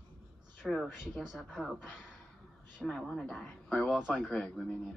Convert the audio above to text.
It's true, if she gives up hope, she might want to die. All right, well, I'll find Craig. We may need